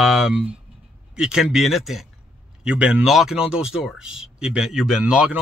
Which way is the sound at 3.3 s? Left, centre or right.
Centre.